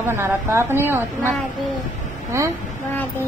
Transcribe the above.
बना रखा आपने? हैं?